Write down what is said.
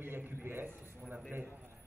AQPS, ce qu'on appelait.